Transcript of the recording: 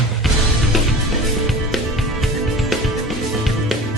(no speech)